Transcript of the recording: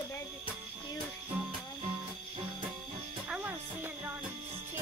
Bed you if you don't mind. I want to stand on this.